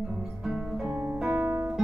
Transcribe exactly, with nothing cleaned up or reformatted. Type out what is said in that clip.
(no speech)